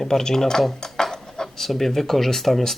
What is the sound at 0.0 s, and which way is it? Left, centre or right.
Speech, centre.